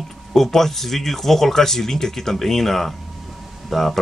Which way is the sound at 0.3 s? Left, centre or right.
Centre.